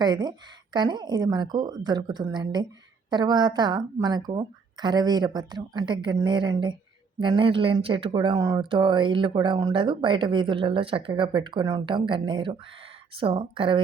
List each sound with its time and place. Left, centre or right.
0.0 s speech: centre